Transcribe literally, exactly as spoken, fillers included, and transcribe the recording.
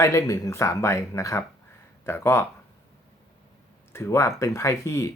เลขหนึ่งถึงสามใบนะครับ แต่ก็ ถือว่าเป็นไพ่ที่